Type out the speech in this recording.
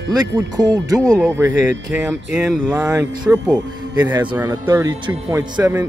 Liquid cooled dual overhead cam inline triple. It has around a 32.7